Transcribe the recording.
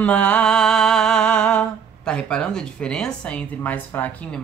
Tá reparando a diferença entre mais fraquinho e